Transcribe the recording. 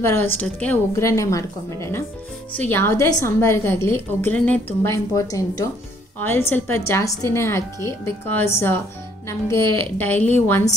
ಬರೋ ಅಷ್ಟೊತ್ತಿಗೆ ಒಗ್ಗರಣೆ ಮಾಡ್ಕೊಂಬಿಡೋಣ. ಸೊ ಯಾವುದೇ ಸಾಂಬಾರಿಗಾಗಲಿ ಒಗ್ಗರಣೆ ತುಂಬ ಇಂಪಾರ್ಟೆಂಟು. ಆಯಿಲ್ ಸ್ವಲ್ಪ ಜಾಸ್ತಿನೇ ಹಾಕಿ, because ನಮಗೆ ಡೈಲಿ ಒನ್ಸ್.